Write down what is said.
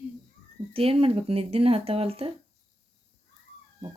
ಮತ್ತೇನು ಮಾಡ್ಬೇಕು? ನಿದ್ದಿನ ಹತ್ತವಲ್ತು.